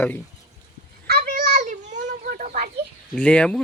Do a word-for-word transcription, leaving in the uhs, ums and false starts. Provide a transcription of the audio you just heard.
આ પેલા લીંબુનો ફોટો પાડી. લેબુ.